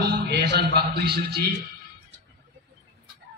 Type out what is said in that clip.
Yayasan Bakti Suci.